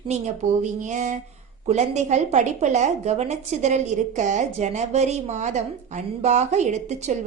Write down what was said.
நீங்க போவீங்க. குழந்தைகள் படிப்புல கவனச்சிதறல் இருக்க ஜனவரி மாதம் அன்பாக எடுத்துச்.